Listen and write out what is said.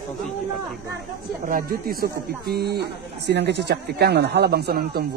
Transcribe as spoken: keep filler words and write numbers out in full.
Raju Tisso kupipi sinang ke cecak tikang lan hala bangso nang tum.